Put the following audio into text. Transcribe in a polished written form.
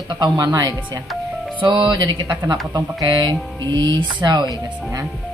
Kita tahu mana ya guys ya. So jadi kita kena potong pakai pisau ya guys ya.